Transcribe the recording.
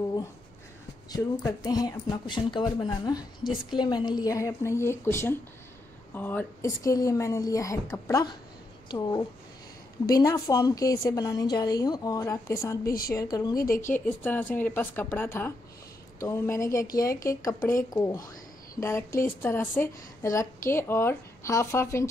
तो शुरू करते हैं अपना कुशन कवर बनाना, जिसके लिए मैंने लिया है अपना ये कुशन और इसके लिए मैंने लिया है कपड़ा। तो बिना फॉर्म के इसे बनाने जा रही हूँ और आपके साथ भी शेयर करूँगी। देखिए इस तरह से मेरे पास कपड़ा था, तो मैंने क्या किया है कि कपड़े को डायरेक्टली इस तरह से रख के और half half inch.